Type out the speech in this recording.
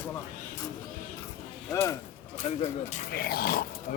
হ্যাঁ।